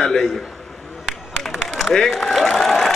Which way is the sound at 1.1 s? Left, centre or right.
Centre.